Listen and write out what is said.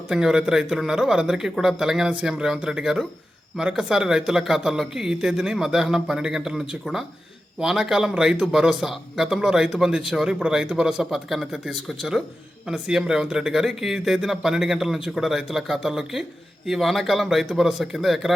వ్యాప్తంగా ఎవరైతే రైతులు ఉన్నారో వారందరికీ కూడా తెలంగాణ సీఎం రేవంత్ రెడ్డి గారు మరొకసారి రైతుల ఖాతాల్లోకి ఈ తేదీని మధ్యాహ్నం 12 గంటల నుంచి కూడా వానాకాలం రైతు భరోసా, గతంలో రైతు బంధు ఇచ్చేవారు, ఇప్పుడు రైతు భరోసా పథకాన్ని అయితే తీసుకొచ్చారు మన సీఎం రేవంత్ రెడ్డి గారు. ఈ తేదీన 12 గంటల నుంచి కూడా రైతుల ఖాతాల్లోకి ఈ వానాకాలం రైతు భరోసా కింద ఎకరా